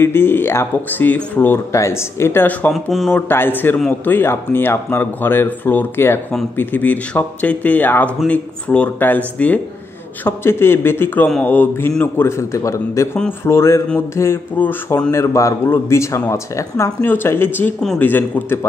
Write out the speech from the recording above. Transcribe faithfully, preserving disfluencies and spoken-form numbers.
D epoxy floor tiles, এটা সম্পূর্ণ টাইলসের মতোই। আপনি আপনার ঘরের ফ্লোরকে এখন পৃথিবীর সবচাইতে আধুনিক ফ্লোর টাইলস দিয়ে সবচাইতে ব্যতিক্রম ও ভিন্ন করে ফেলতে পারেন। দেখুন, ফ্লোরের মধ্যে পুরো স্বর্ণের বারগুলো বিছানো আছে। এখন আপনিও চাইলে যে কোনো ডিজাইন করতে পারেন।